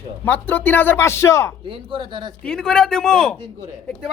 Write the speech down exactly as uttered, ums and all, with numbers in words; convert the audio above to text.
মাত্র তিন হাজার পাঁচশো। তিন করে দেন আজকে। তিন করে দিমু। তিন করে। দেখতে।